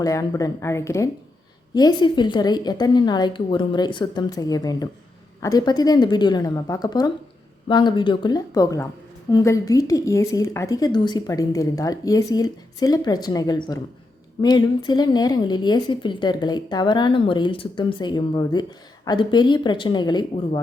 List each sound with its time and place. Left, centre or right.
0.0 s a woman's voice: centre